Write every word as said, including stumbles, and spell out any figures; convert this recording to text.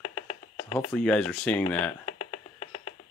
So hopefully you guys are seeing that.